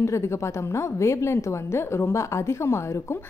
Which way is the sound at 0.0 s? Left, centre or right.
Left.